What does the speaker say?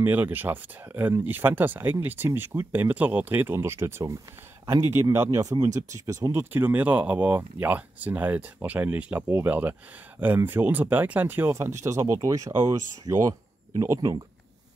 Kilometer geschafft. Ich fand das eigentlich ziemlich gut bei mittlerer Tretunterstützung. Angegeben werden ja 75 bis 100 Kilometer, aber ja, sind halt wahrscheinlich Laborwerte. Für unser Bergland hier fand ich das aber durchaus, ja, in Ordnung.